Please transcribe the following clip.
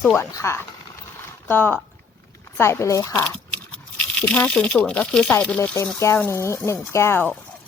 ส่วนค่ะ ก็ ใส่ไปเลยค่ะ 1500 ก็คือใส่ไปเลยเต็มแก้วนี้ 1 แก้ว